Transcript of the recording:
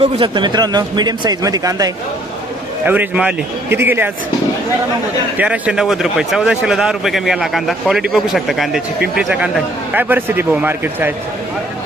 बघू शकता मित्रांनो, मीडियम साईजमध्ये कांदा आहे, ॲव्हरेज माल आहे. किती गेले आज? 1390 रुपये. 1400ला 10 रुपये कमी गेला कांदा. क्वालिटी बघू शकता कांद्याची. पिंपरीचा कांदा आहे. काय परिस्थिती भाऊ मार्केटचा आज?